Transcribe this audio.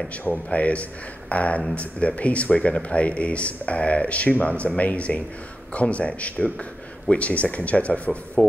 French horn players, and the piece we're going to play is Schumann's amazing Konzertstück, which is a concerto for